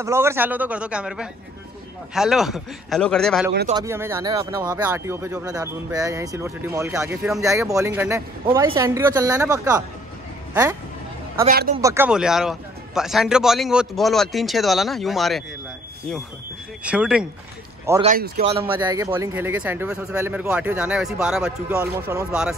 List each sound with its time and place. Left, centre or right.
0.0 s speech: centre
3.7 s speech: centre
11.4 s speech: right
11.8 s speech: centre
16.8 s speech: centre
18.0 s speech: right; by 22.6 s centre